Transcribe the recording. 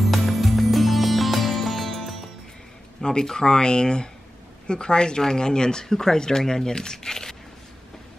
And I'll be crying. Who cries during onions? Who cries during onions?